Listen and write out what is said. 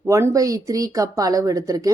1/3 cup அளவு எடுத்திருக்கேன்.